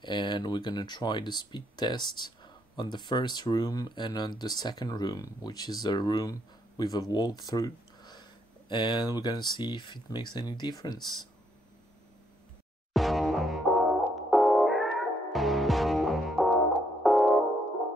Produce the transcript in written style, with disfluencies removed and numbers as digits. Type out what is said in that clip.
And we're gonna try the speed test on the first room and on the second room, which is a room with a wall through, and we're gonna see if it makes any difference.